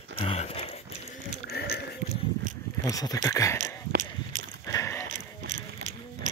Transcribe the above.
Красота какая.